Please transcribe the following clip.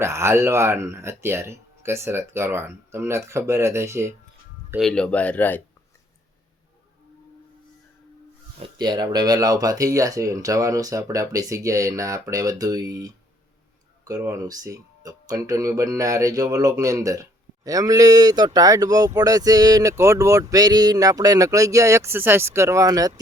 હાલવાનું, અત્યારે કસરત કરવાનું, તમને ખબર જ હશે. જોઈ લો બહાર રાત. અત્યારે આપણે વહેલા ઊભા થઈ ગયા છે અને જવાનું છે આપણે આપણી જગ્યાએ, ના આપણે બધું કરવાનું છે. તો કન્ટિન્યુ બનના રહેજો વ્લોગની અંદર. ફેમિલી, તો ટાઈટ બહુ પડે છે ને કોટ બોટ પહેરીને આપણે નીકળી ગયા એક્સરસાઇઝ કરવાના.